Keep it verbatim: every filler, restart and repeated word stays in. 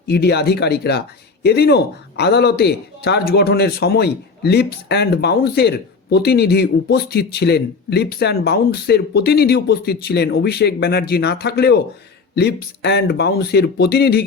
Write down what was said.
ED আধিকারিকরা। এদিনও আদালতে charge গঠনের সময় লিপস অ্যান্ড বাউন্ডসের প্রতিনিধি উপস্থিত ছিলেন। লিপস অ্যান্ড বাউন্ডসের প্রতিনিধি উপস্থিত ছিলেন। অভিষেক ব্যানার্জি না থাকলেও লিপস অ্যান্ড বাউন্ডসের প্রতিনিধি।